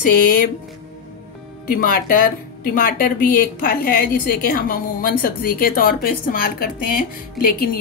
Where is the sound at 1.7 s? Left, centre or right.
Left.